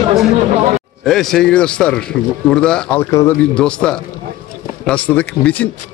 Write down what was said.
Evet sevgili dostlar, burada Halkalı'da bir dosta rastladık. Metin.